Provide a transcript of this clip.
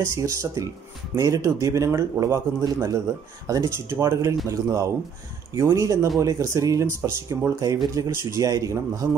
ശീർഷത്തിൽ നേരിട്ട് ഉദ്ദീപനങ്ങൾ ഉളവാക്കുന്നതിൽ നല്ലത് അതിന്റെ ചുറ്റുപാടുകളിൽ നൽകുന്നതാവും. യോനിയിൽ എന്ന പോലെ ക്രിസരിയിലും സ്പർശിക്കുമ്പോൾ കൈവിരലുകൾ ശുചിയായിരിക്കണം. നഖം.